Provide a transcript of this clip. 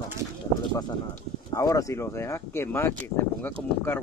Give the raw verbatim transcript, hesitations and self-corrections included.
No, no le pasa nada. Ahora, si los dejas quemar, que se ponga como un carbón.